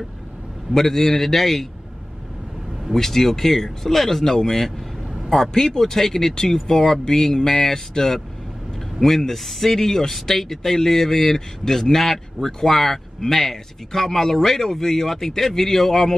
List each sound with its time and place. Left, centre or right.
0.7 s speech: centre
2.9 s speech: centre
4.2 s speech: centre